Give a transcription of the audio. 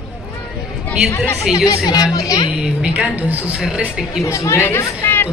Mientras ellos se van ubicando en sus respectivos lugares.